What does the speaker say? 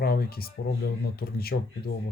Якісь пороблю на турнічок, піду.